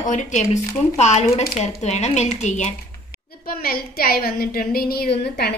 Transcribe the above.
1 table spoon പാലൂടെ ചേർത്ത് വേണം melt ചെയ്യാൻ. ഇതിപ്പം മെൽറ്റായി വന്നിട്ടുണ്ട്. ഇനി ഇതൊന്ന്